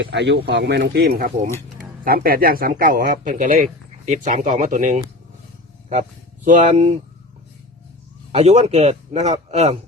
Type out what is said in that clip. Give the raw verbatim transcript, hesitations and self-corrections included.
อายุของแม่น้องพิมพ์ครับผมสามแปดย่างสามเก้าครับเพิ่นก็เลยติดสามเก้ามาตัวหนึ่ง ครับ ส่วน อายุวันเกิดนะครับ เออ